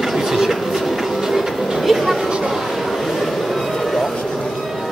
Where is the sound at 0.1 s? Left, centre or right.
Centre.